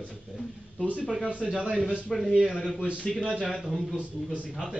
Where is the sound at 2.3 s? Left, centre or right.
Centre.